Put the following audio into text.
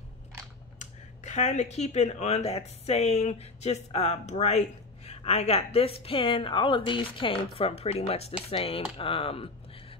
Kind of keeping on that same just bright. I got this pen. All of these came from pretty much the same.